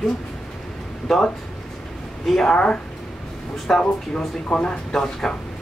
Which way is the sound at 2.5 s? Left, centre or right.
Left.